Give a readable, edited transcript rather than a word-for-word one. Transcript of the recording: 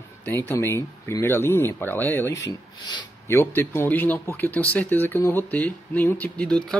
Tem também primeira linha, paralela, enfim. Eu optei por um original porque eu tenho certeza que eu não vou ter nenhum tipo de dor de cabeça.